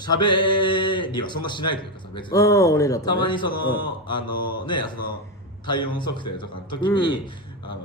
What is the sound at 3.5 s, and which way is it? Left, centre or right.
Speech, left.